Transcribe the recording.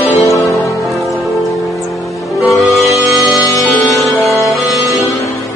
(no speech)